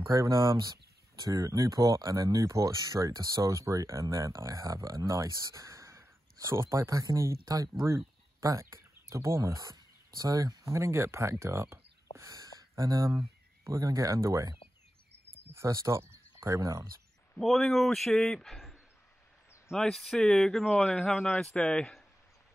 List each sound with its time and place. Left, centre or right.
0.2 s speech: right
3.1 s speech: right
3.4 s speech: right
10.1 s speech: right
10.6 s speech: right
12.3 s a sound: right
13.7 s speech: right
15.6 s speech: right
17.4 s a man's voice: centre
21.5 s speech: centre